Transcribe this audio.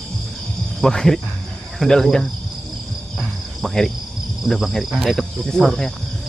Bang Heri, udah lah, jangan. Bang Heri, udah Bang Heri, saya kesal saya.